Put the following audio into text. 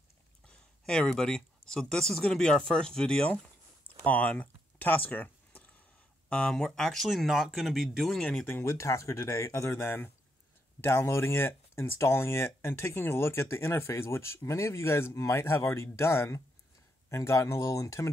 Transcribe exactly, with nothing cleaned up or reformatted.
Hey everybody, so this is gonna be our first video on Tasker. Um, we're actually not gonna be doing anything with Tasker today other than downloading it, installing it, and taking a look at the interface, which many of you guys might have already done and gotten a little intimidated.